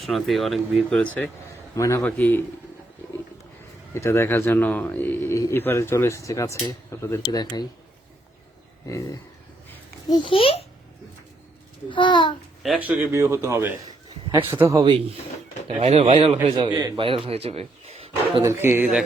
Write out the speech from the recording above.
শোনাতে অনেক ভিড় করেছে। ময়না পাখি এটা দেখার জন্য এপারে চলে এসেছে কাছে, আপনাদেরকে দেখাই। এই যে। দেখি। হ্যাঁ। 100 কে বিয়ে হতে হবে। 100 তো হবেই, ভাইরাল হয়ে যাবে, ভাইরাল হয়ে যাবে। আপনাদেরকে।